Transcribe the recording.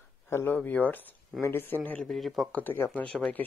Hello viewers, medicine হেল্পের পক্ষ থেকে আপনাদের সবাইকে।